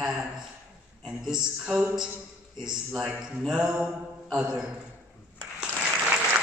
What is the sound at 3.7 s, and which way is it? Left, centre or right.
Mantra, centre.